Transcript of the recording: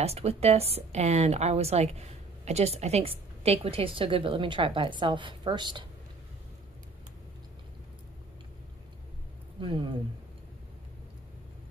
With this, and I was like, I think steak would taste so good, but let me try it by itself first.